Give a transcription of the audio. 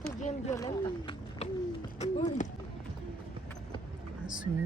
Es bien violenta.